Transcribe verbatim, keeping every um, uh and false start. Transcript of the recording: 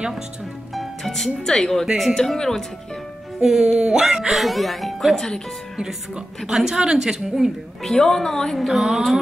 추천드립니다. 저 진짜 이거 네. 진짜 흥미로운 책이에요. 오. 에프비아이 관찰의 기술. 이럴 수가. 대박이죠. 관찰은 제 전공인데요. 비언어 행동 아.